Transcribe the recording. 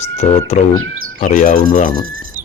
സ്തോത്രവും അറിയാവുന്നതാണ്.